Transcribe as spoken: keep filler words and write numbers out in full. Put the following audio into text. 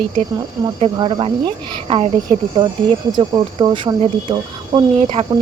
ইটের মধ্যে ঘর বানিয়ে আর রেখে দিত, দিয়ে পুজো করতো, সন্ধে দিত। ও নিয়ে ঠাকুর।